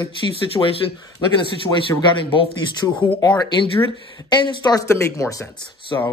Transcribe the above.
Chiefs situation, look at the situation regarding both these two who are injured, and it starts to make more sense. So.